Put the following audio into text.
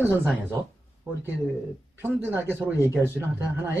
선상에서 뭐 이렇게 평등하게 서로 얘기할 수 있는 하나의.